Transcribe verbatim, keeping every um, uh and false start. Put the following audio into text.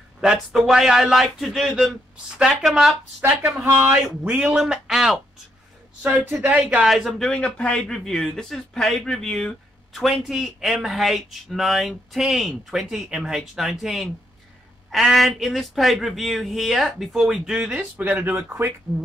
That's the way I like to do them. Stack them up, stack them high, wheel them out. So today, guys, I'm doing a paid review. This is paid review twenty M H nineteen. twenty M H nineteen. And in this paid review here, before we do this, we're gonna do a quick